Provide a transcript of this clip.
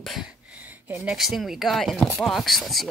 Okay, next thing we got in the box, let's see.